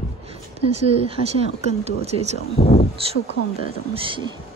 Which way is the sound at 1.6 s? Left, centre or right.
Right.